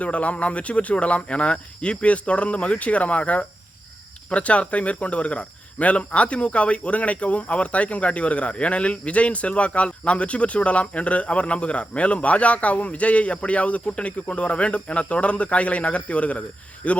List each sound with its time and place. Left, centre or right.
0.0 s speech: left